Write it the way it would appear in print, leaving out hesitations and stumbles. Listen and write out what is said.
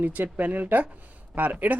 নিচের প্যানেলটা। আর এটা।